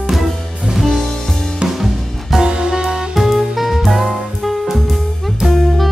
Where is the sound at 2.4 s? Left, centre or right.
Right.